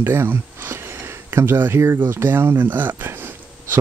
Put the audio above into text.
Down. Comes out here, goes down and up. So